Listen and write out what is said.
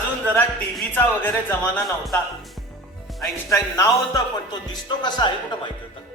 अजून जरा टीव्हीचा वगैरे जमाना नव्हता. आईन्स्टाईन नाव होतं, पण तो दिसतो कसा आहे कुठं माहिती होतं.